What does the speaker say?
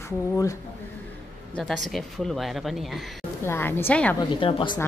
Full जतासुकै full भएर पनि यहाँ। ल हामी चाहिँ अब भित्र पस्न।